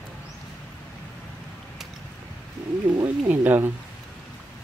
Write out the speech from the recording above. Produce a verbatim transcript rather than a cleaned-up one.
យូរនេះដល់។